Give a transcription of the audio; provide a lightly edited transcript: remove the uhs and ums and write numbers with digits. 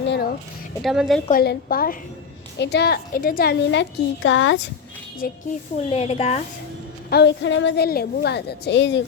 এটা আমাদের কলের পাড়। এটা এটা জানি না কি গাছ, যে কি ফুলের গাছ। আর এখানে আমাদের লেবু গাছ আছে, এই যে।